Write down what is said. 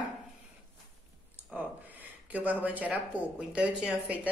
Ó, porque o barbante era pouco. Então, eu tinha feito